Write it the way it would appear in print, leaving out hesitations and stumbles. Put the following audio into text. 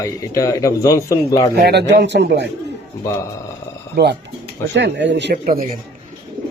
এটা এটা Johnson blood. হ্যাঁ, এটা জনসন ব্লাড। বা ব্লাড, বুঝছেন? এই যে শেপটা দেখেন।